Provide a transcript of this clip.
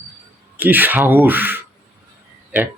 কি সাহস! এক।